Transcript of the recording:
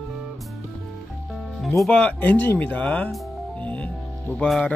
노바 엔진입니다. 예, 노바라.